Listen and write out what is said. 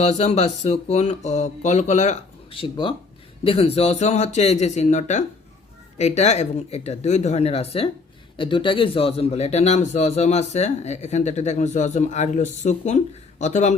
জজম বা সুকুন ও কলকলার শিখব। দেখুন, জজম হচ্ছে এই যে চিহ্নটা, এটা এবং এটা দুই ধরনের আছে। এই দুটাকে জজম বলে। এটার নাম জজম আছে, এখান থেকে দেখুন জজম, আর হলো সুকুন, অথবা আমরা।